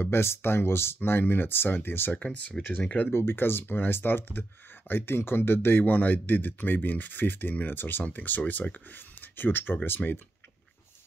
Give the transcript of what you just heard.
Best time was 9 minutes 17 seconds, which is incredible because when I started, I think on the day one I did it maybe in 15 minutes or something, so it's like huge progress made.